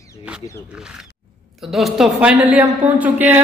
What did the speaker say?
तो दोस्तों फाइनली हम पहुंच चुके हैं।